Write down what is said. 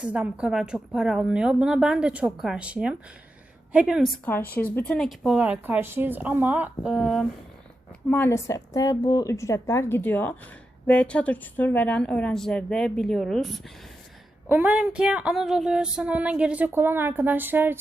Sizden bu kadar çok para alınıyor? Buna ben de çok karşıyım. Hepimiz karşıyız. Bütün ekip olarak karşıyız ama maalesef de bu ücretler gidiyor. Ve çatır çutur veren öğrencileri de biliyoruz. Umarım ki Anadolu sınavına girecek olan arkadaşlar